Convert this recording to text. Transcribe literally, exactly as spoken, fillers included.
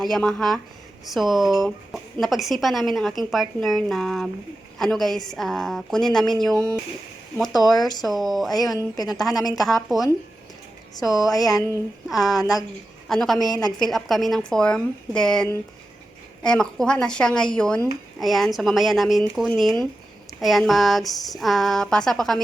Yamaha. So, napagsipan namin ng aking partner na ano guys, ah, kunin namin yung motor. So, ayun, pinuntahan namin kahapon. So, ayan, ah, nag, ano kami, nag-fill up kami ng form. Then, ayan, makukuha na siya ngayon. Ayan, so mamaya namin kunin. Ayan, mag, ah, pasa pa kami.